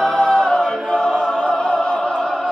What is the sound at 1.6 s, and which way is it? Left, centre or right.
Music, centre.